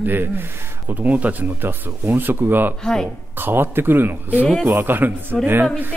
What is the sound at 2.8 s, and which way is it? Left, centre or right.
Speech, centre.